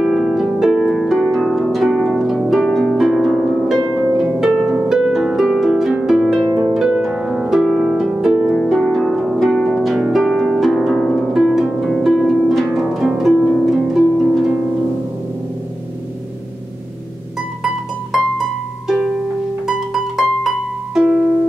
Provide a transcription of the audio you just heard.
(no speech)